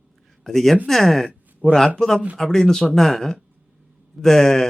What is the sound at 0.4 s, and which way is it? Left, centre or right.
Speech, centre.